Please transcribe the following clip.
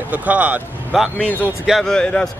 The card. That means altogether it has